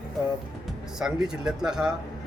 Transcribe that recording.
सांगली जिल्ह्यातला हा.